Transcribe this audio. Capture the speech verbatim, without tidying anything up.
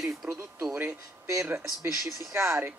Il produttore per specificare.